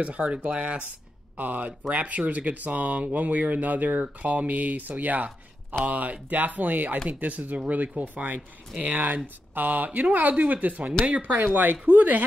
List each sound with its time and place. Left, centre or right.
0.0 s speech: right